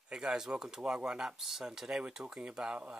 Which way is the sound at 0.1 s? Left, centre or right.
Centre.